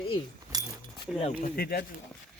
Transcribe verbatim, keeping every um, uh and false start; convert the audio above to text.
Lau, pasti.